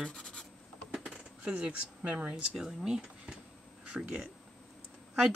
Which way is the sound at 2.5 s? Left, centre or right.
Centre.